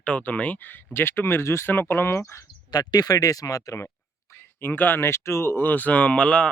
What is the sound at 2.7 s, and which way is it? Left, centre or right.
Speech, left.